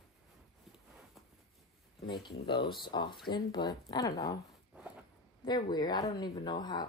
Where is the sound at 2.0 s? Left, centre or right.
Centre.